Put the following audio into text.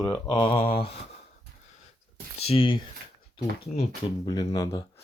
А ті тут, ну тут, блін, надо.